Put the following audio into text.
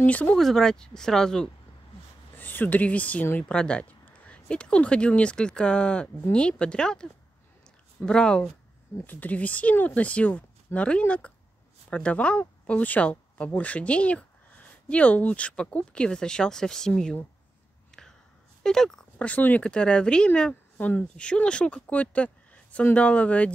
Не смог забрать сразу всю древесину и продать. И так он ходил несколько дней подряд, брал эту древесину, относил на рынок, продавал, получал побольше денег, делал лучше покупки и возвращался в семью. И так прошло некоторое время, он еще нашел какое-то сандаловое.